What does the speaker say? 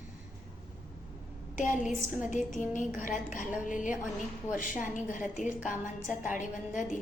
त्या लिस्टमध्ये तिने घरात घालवलेले अनेक वर्ष आणि घरातील कामांचा ताळेबंद.